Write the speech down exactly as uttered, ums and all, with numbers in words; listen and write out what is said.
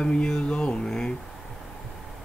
Years old, man.